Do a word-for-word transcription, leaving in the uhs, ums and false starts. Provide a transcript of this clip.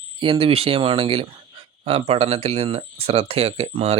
എന്ത് വിഷയമാണെങ്കിലും ആ പഠനത്തിൽ നിന്ന് ശ്രദ്ധയൊക്കെ മാറി.